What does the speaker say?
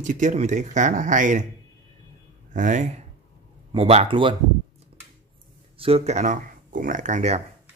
Chi tiết mình thấy khá là hay này. Đấy, màu bạc luôn. Xước kệ nó cũng lại càng đẹp.